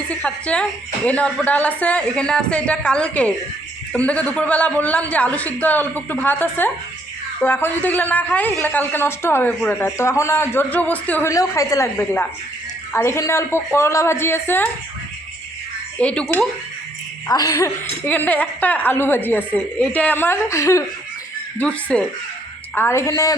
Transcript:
খাচ্ছে। এখানে অল্প ডাল আছে, এখানে আছে এটা কালকে তোমাদেরকে দুপুরবেলা বললাম যে আলু সিদ্ধ আর অল্প একটু ভাত আছে। তো এখন যদি এগুলো না খাই, এগুলো কালকে নষ্ট হবে পুরোটা। তো এখন আর জোর জবস্তি হলেও খাইতে লাগবে এগুলা। আর এখানে অল্প করলা ভাজি আছে এইটুকু, আর এখানটায় একটা আলু ভাজি আছে, এইটাই আমার জুটছে। আর এখানে।